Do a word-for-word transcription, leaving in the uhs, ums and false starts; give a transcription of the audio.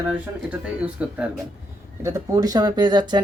Generation এটাতে use করতে পারবেন। এটাতে পোর্ট হিসাবে পেয়ে যাচ্ছেন।